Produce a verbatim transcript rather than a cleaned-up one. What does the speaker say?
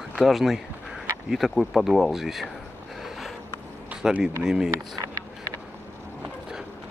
Этажный. И такой подвал здесь солидный имеется. Вот.